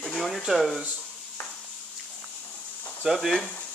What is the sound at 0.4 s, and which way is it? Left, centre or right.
Speech, centre.